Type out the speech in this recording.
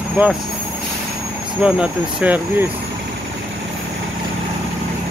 Bus. Bus natin service.